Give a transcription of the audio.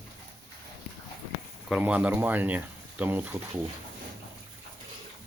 Корма нормальні, тому тфу-тфу.